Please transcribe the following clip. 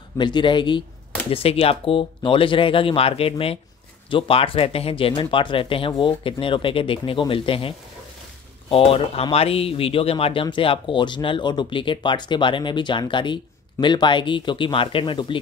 मिलती रहेगी, जिससे कि आपको नॉलेज रहेगा कि मार्केट में जो पार्ट्स रहते हैं, जेन्युइन पार्ट्स रहते हैं, वो कितने रुपए के देखने को मिलते हैं। और हमारी वीडियो के माध्यम से आपको ओरिजिनल और डुप्लीकेट पार्ट्स के बारे में भी जानकारी मिल पाएगी, क्योंकि मार्केट में डुप्लीकेट।